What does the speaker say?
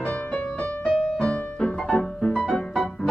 (no speech)